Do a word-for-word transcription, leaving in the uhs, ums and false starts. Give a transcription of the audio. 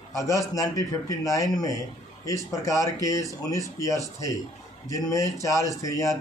अगस्त उन्नीस सौ उनसठ में इस प्रकार के उन्नीस पियर्स थे, जिनमें चार स्त्रियां।